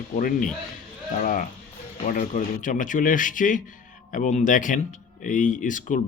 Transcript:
করেননি তারা অর্ডার করে দেবেন। আমরা চলে এসেছি এবং দেখেন এই স্কুল।